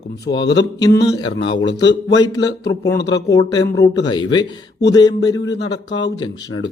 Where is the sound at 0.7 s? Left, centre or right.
Centre.